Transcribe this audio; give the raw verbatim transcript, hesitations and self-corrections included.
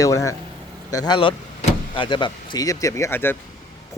ร็วนะฮะ แต่ถ้ารถ อาจจะแบบสีเจ็บๆอย่างเงี้ยอาจจะ